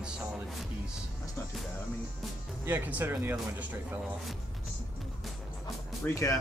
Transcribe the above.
Solid piece. That's not too bad. I mean, yeah, considering the other one just straight fell off. Recap.